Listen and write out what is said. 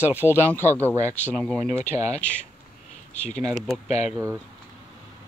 Set of fold-down cargo racks that I'm going to attach, so you can add a book bag or